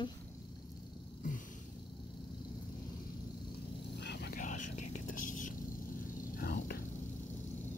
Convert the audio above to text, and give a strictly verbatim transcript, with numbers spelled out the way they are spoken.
Oh my gosh, I can't get this out.